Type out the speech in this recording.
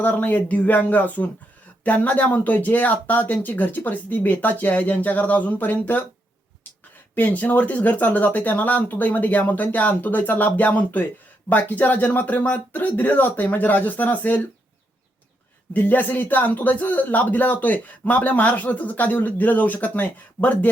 नाही आहेत दिव्यांग असून, त्यांना द्या म्हणतोय. जे आता त्यांची घरची परिस्थिती बेताची आहे, ज्यांच्या घरात अजूनपर्यंत पेन्शनवरतीच घर चाललं जातंय, त्यांना अंत्योदयमध्ये घ्या म्हणतोय आणि त्या अंत्योदयचा लाभ द्या म्हणतोय. बाकीच्या राज्यांना मात्र मात्र दिलं जातंय, म्हणजे राजस्थान असेल, दिल्ली असेल, इथं अंत्योदयचा लाभ दिला जातोय. मग आपल्या महाराष्ट्रात का दिलं जाऊ शकत नाही? बरं.